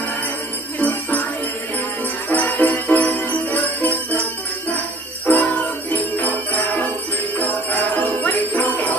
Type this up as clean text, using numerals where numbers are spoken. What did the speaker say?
What did you get?